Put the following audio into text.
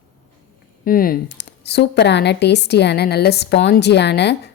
சூப்பரான டேஸ்டியான நல்ல ஸ்பாஞ்சியான.